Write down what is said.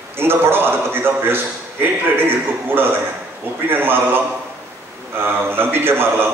இந்த படம் அதை பற்றி தான் பேசும். ஹேட்ரேடே இருக்கக்கூடாதுங்க. ஒப்பீனியன் மாறலாம், நம்பிக்கை மாறலாம்.